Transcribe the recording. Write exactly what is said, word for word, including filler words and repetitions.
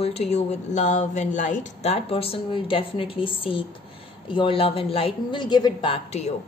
To you with love and light, that person will definitely seek your love and light and will give it back to you.